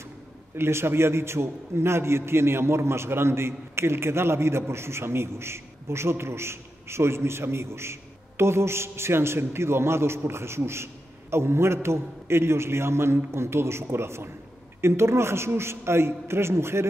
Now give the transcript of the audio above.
Les había dicho: nadie tiene amor más grande que el que da la vida por sus amigos. Vosotros sois mis amigos. Todos se han sentido amados por Jesús. Aun muerto, ellos le aman con todo su corazón. En torno a Jesús hay tres mujeres.